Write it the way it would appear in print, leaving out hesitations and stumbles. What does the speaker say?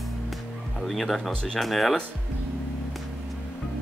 A linha das nossas janelas.